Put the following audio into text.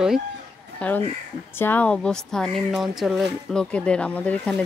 কারণ যা অবস্থা নিম্ন অঞ্চলের লোকেদের, আমাদের এখানে।